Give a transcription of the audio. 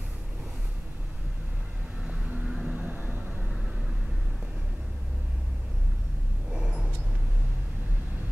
(no speech)